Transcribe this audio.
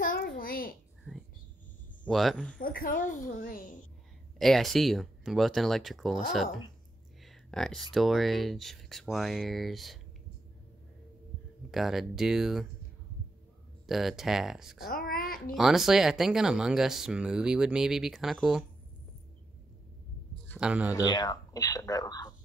Color's Lance? What? What color is Lance? Hey, I see you. We're both in electrical. What's up? Alright, storage, fix wires. Gotta do the tasks. Alright. Honestly, I think an Among Us movie would maybe be kind of cool. I don't know, though. Yeah, you said that before.